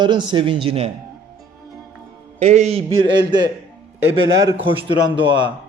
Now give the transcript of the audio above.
Sevincine. Ey bir elde ebeler koşturan doğa.